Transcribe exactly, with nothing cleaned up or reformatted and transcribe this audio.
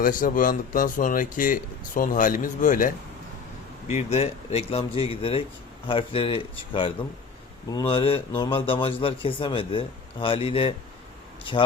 Arkadaşlar, boyandıktan sonraki son halimiz böyle. Bir de reklamcıya giderek harfleri çıkardım. Bunları normal damacılar kesemedi. Haliyle.